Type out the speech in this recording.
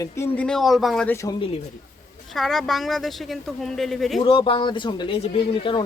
3 দিনে all Bangladesh home delivery. সারা বাংলাদেশে কিন্তু হোম ডেলিভারি। পুরো বাংলাদেশ হোম ডেলিভারি। এই যে বেগুনিটার।